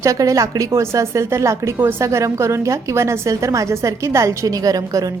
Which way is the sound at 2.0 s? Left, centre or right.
Right.